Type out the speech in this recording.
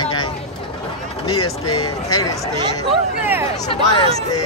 Gang. Nia scared, Kaden scared, Shamaya scared.